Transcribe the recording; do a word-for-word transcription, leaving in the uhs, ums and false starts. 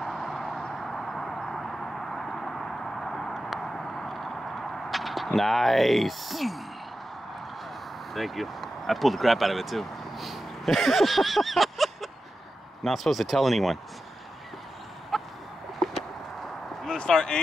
Nice. Thank you. I pulled the crap out of it too. Not supposed to tell anyone. I'm gonna start aiming.